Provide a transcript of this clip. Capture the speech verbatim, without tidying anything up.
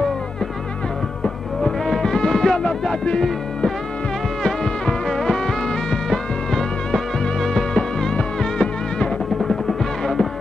يلا بتاعتي.